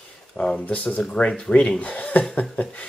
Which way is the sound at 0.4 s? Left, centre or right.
Left.